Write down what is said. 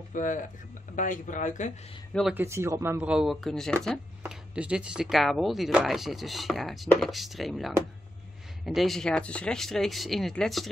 Bij gebruiken. Wil ik het hier op mijn bureau kunnen zetten. Dus dit is de kabel die erbij zit. Dus ja, het is niet extreem lang. En deze gaat dus rechtstreeks in het ledstripje.